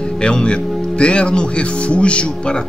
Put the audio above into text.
É um eterno refúgio para